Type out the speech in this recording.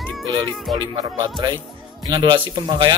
tipe polimer baterai dengan durasi pemakaian.